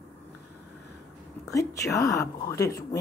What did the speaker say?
Good job. Oh, it is windy.